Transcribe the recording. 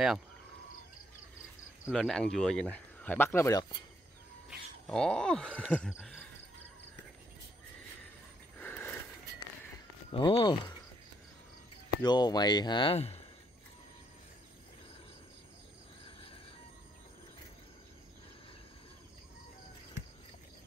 Thấy không? Lên nó ăn dừa vậy nè, phải bắt nó mới được. Đó. Ồ. Vô mày hả?